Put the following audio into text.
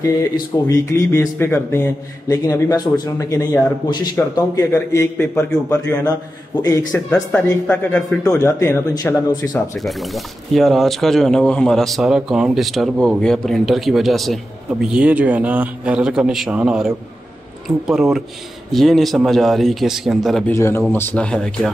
कि इसको weekly base पे करते हैं, लेकिन अभी मैं सोच रहा हूँ ना कि नहीं यार, कोशिश करता हूँ कि अगर एक पेपर के ऊपर जो है ना वो 1 से 10 तारीख तक अगर फिट हो जाते हैं ना तो इंशाल्लाह मैं उस हिसाब से कर लूँगा। यार आज का जो है ना वो हमारा सारा काम डिस्टर्ब हो गया प्रिंटर की वजह से। अब ये जो है ना एरर का निशान आ रहा है ऊपर और ये नहीं समझ आ रही कि इसके अंदर अभी जो है ना वो मसला है क्या।